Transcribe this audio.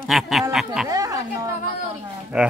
A las que dejan, no, no.